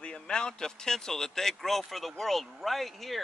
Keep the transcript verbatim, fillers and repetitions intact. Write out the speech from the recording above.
The amount of tinsel that they grow for the world right here.